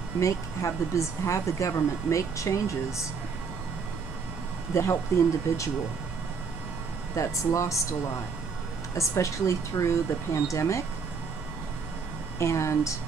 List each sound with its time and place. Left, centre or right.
0.2 s speech: left
4.7 s speech: left
7.2 s speech: left
8.9 s speech: left
12.4 s speech: left